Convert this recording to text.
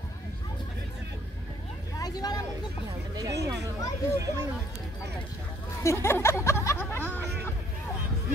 Guys, you gotta move the.